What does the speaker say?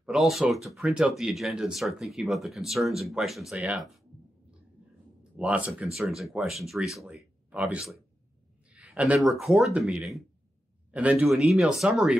But also to print out the agenda and start thinking about the concerns and questions they have. Lots of concerns and questions recently, obviously. And then record the meeting and then do an email summary.